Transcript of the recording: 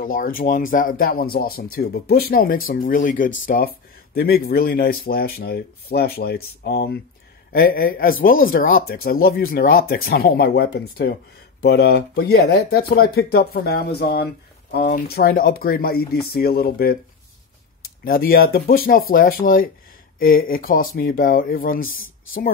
Large ones, that one's awesome too. But Bushnell makes some really good stuff. They make really nice flashlights, as well as their optics. I love using their optics on all my weapons too. But yeah, that's what I picked up from Amazon. Trying to upgrade my EDC a little bit. Now the Bushnell flashlight, it cost me about, it runs somewhere